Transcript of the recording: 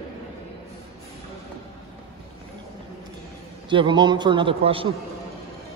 Do you have a moment for another question?